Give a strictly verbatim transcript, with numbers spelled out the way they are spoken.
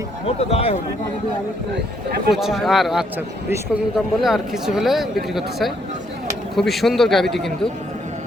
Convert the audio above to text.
পঁচিশ আর আচ্ছা, বিশ পর্যন্ত দাম বলে, আর কিছু হলে বিক্রি করতে চাই। খুবই সুন্দর গাভিটি কিন্তু।